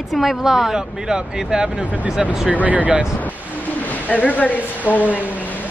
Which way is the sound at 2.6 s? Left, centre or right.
Right.